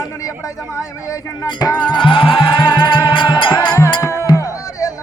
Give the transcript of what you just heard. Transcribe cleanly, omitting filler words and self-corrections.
ఎప్పుడైతే మాయమ చేసిండంట.